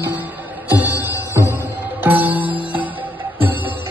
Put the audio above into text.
(no speech)